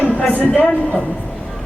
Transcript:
Президентом.